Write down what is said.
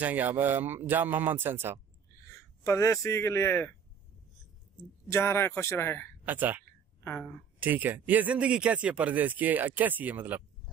चाहेंगे आप जाम मोहम्मद हुसैन साहब? परदेसी के लिए जहाँ रहे खुश रहे। अच्छा। हाँ। ठीक है। ये जिंदगी कैसी है परदेस की, कैसी है मतलब?